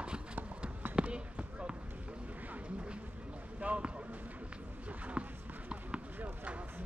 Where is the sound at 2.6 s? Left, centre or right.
Right.